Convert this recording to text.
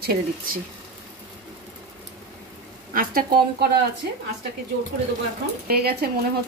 ছেড়ে দিচ্ছি। আঁচটা কম করা আছে, আঁচটাকে জোর করে দেবো এখন। হয়ে গেছে মনে হচ্ছে।